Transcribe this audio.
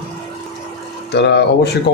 তারা অবশ্যই।